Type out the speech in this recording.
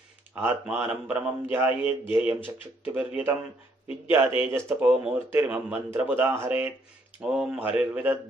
ಆತ್ಮಾನಂ ಪರಮಂ ಧ್ಯಾಯೇದ್ಧ್ಯೇಯಂ ಶಕ್ತಿಭಿರ್ಯುತಂ ವಿದ್ಯಾತೇಜಸ್ತಪೋ ಮೂರ್ತಿರಿಮಂ ಮಂತ್ರಮುದಾಹರೇತ್. ಓಂ ಹರಿರ್ವಿದದ್.